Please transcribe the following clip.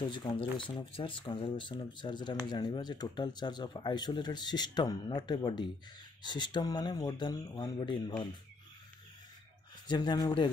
ହେଉଛି conservation of charge. Conservation of ଚାର୍ଜରେ ଆମେ ଜାଣିବା ଯେ total charge of isolated system, not a body. System ମାନେ more than one body involve. ଯେମିତି ଆମେ ଗୋଟେ।